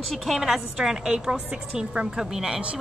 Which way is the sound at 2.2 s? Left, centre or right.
Centre.